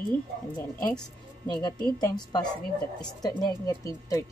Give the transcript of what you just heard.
And then x, negative times positive, that is negative 30.